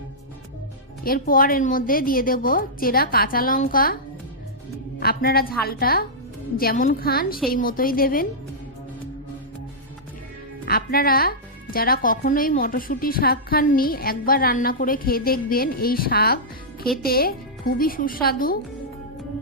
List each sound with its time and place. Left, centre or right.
1.0 s speech: left
4.9 s speech: left
10.7 s speech: left